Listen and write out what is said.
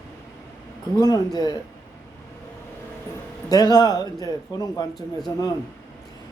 그거는 이제 내가 이제 보는 관점에서는.